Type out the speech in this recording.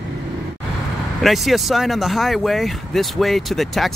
And I see a sign on the highway this way to the tax